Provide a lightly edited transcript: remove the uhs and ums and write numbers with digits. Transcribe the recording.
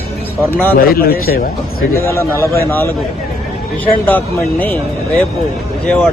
Swarnandhra Pradesh 2044 vision డాక్యుమెంట్ని రేపు విజయవాడ.